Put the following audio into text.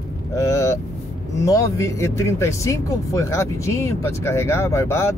9h35, foi rapidinho para descarregar a barbada.